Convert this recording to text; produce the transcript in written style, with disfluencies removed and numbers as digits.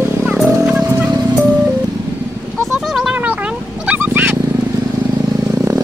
You're seriously laying down on my arm? Because it's hot!